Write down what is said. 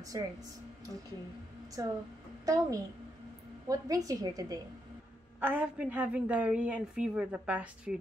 Concerns. Okay. So, tell me, what brings you here today? I have been having diarrhea and fever the past few